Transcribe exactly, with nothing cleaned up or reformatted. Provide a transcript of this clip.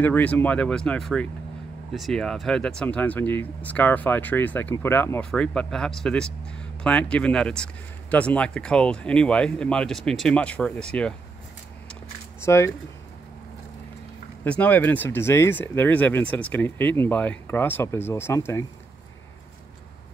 The reason why there was no fruit this year. I've heard that sometimes when you scarify trees they can put out more fruit, but perhaps for this plant, given that it doesn't like the cold anyway, it might have just been too much for it this year. So there's no evidence of disease. There is evidence that it's getting eaten by grasshoppers or something.